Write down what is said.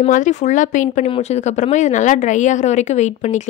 இந்த மாதிரி ஃபுல்லாக பெயிண்ட் பண்ணி முடிச்சதுக்கப்புறமா இது நல்லா ட்ரை ஆகிற வரைக்கும் வெயிட் பண்ணிக்கலாம்.